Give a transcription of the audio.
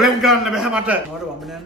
වෙන් කරන්න බෑ මට. මට වමන.